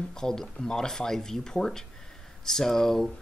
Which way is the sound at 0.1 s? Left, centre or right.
Centre.